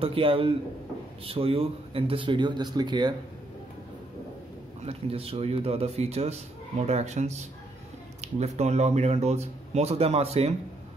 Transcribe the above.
Motokey I will show you in this video. Just click here. Let me just show you the other features. Motor actions, lift on lock, media controls. Most of them are same.